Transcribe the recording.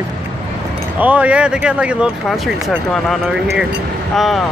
Oh yeah, they got like a little concert and stuff going on over here.